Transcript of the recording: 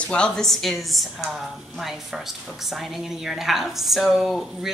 Well, this is my first book signing in a year and a half, so